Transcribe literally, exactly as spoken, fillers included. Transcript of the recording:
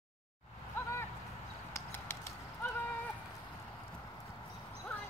Over. Over. One.